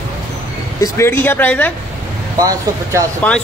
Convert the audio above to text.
इस प्लेट की क्या प्राइस है? 550।